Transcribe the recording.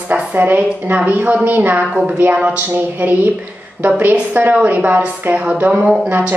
Sereď na výhodný nákup vianočných rýb do priestorov rybárskeho domu na.